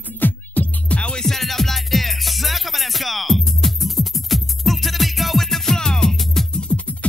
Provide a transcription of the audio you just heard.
And we set it up like this. Come on, let's go. Move to the beat, go with the flow.